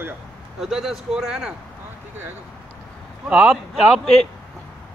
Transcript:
उधर स्कोर है ना? हाँ ठीक है। आप।